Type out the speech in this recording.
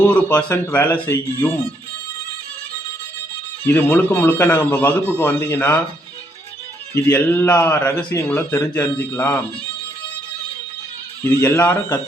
100% வேலை செய்யும். இது முழுக்க முழுக்க நம்ம வகுப்புக்கு வந்தீங்கன்னா இது எல்லா ரகசியங்களும் தெரிஞ்சுக்கலாம். இது எல்லாரும்.